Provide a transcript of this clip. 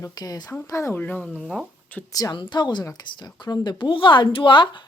이렇게 상판에 올려놓는 거 좋지 않다고 생각했어요. 그런데 뭐가 안 좋아?